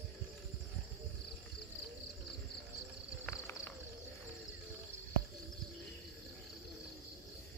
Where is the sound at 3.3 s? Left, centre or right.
Left.